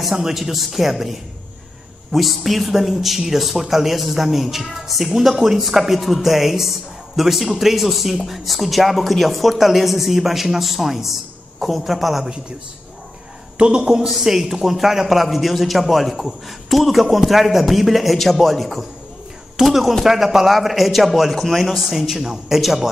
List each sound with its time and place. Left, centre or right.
0.1 s speech: centre
2.1 s speech: centre
13.6 s a man's voice: right
14.2 s a man's voice: centre
21.7 s a man's voice: centre